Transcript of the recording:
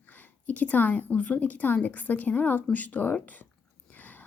2 tane uzun, 2 tane de kısa kenar 64.